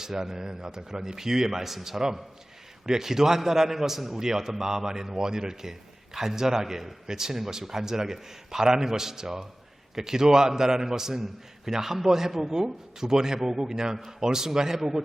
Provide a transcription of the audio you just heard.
것이라는 어떤 그런 이 비유의 말씀처럼 우리가 기도한다라는 것은 우리의 어떤 마음 안에 있는 원의를 이렇게 간절하게 외치는 것이고 간절하게 바라는 것이죠. 그러니까 기도한다라는 것은 그냥 한 번 해보고 두 번 해보고 그냥 어느 순간 해보고.